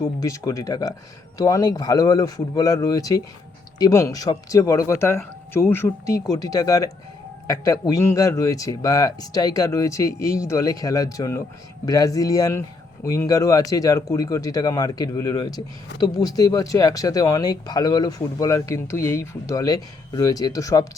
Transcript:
24 কোটি টাকা। তো অনেক ভালো ভালো ফুটবলার রয়েছে এবং সবচেয়ে বড় কথা 64 কোটি টাকার একটা উইঙ্গার রয়েছে বা স্ট্রাইকার রয়েছে এই দলে খেলার জন্য। ব্রাজিলিয়ান উইঙ্গারও আছে যার 20 কোটি টাকা মার্কেট ভ্যালু রয়েছে। তো বুঝতেই পারছো, একসাথে অনেক ভালো ভালো ফুটবলার কিন্তু এই দলে রয়েছে। তো সবচেয়ে।